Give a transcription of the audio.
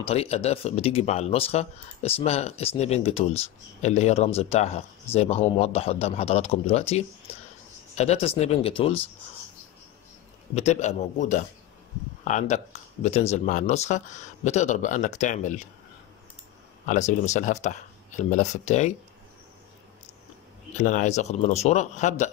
طريق أداة بتيجي مع النسخة اسمها Snipping Tools، اللي هي الرمز بتاعها زي ما هو موضح قدام حضراتكم دلوقتي. أداة Snipping Tools بتبقى موجودة عندك، بتنزل مع النسخة، بتقدر بقى انك تعمل، على سبيل المثال هفتح الملف بتاعي اللي أنا عايز اخد منه صورة، هبدأ.